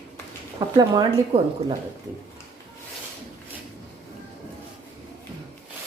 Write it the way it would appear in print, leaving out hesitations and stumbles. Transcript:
ಹಪ್ಪಳ ಮಾಡಲಿಕ್ಕೂ ಅನುಕೂಲ ಆಗುತ್ತೆ.